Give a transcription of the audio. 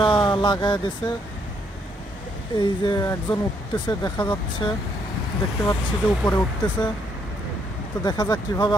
লাগায় দিছে। এই যে একজন উঠতেছে দেখা যাচ্ছে, দেখতে পাচ্ছি যে উপরে উঠতেছে। তো দেখা যাক কিভাবে।